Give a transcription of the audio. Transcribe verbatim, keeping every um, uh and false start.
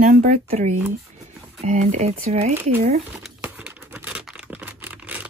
Number three, and it's right here.